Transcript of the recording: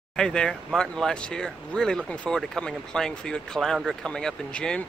Hey there, Martin Lass here. Really looking forward to coming and playing for you at Caloundra coming up in June.